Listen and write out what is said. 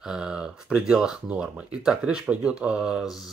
в пределах нормы. Итак, речь пойдет о